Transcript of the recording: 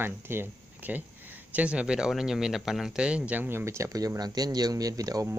ធាន OK អញ្ចឹងសម្រាប់វីដេអូនេះខ្ញុំមានតែប៉ុណ្្នឹងទេ។អញ្ចឹងខ្ញុំបញ្ជាក់ពួកយើងម្ដងទៀតយើងមានវីដេអូ។